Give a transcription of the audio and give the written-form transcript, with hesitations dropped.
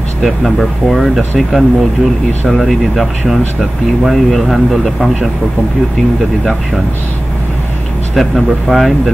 Step number 4, the second module is salary deductions.py will handle the function for computing the deductions. Step number 5, the